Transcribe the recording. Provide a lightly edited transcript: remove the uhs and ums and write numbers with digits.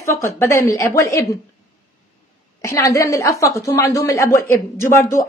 فقط بدل من الاب والابن. إحنا عندنا من الاب فقط، هم عندهم الاب والابن، دي برضو.